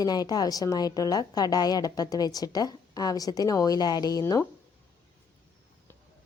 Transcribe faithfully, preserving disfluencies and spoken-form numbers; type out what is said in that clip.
ഇതിനായിട്ട് ആവശ്യമായിട്ടുള്ള കടായി അടുപ്പത്ത് വെച്ചിട്ട് ആവശ്യത്തിന് ഓയിൽ ആഡ് ചെയ്യുന്നു.